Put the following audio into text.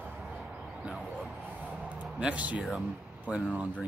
Now, next year I'm planning on drinking.